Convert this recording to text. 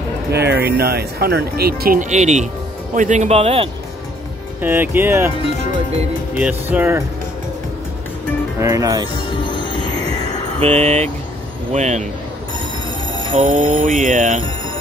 Very nice. 118.80. What do you think about that? Heck yeah. Detroit, baby. Yes, sir. Very nice. Big win. Oh, yeah.